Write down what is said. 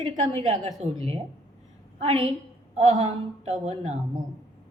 रिकामी जागा सोडली आहे आणि अहम तव नाम.